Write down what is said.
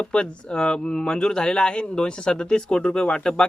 मंजूर झालेला आहे. 237 कोटी रुपये वाटप बाकी.